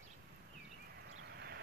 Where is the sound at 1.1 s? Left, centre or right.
Right.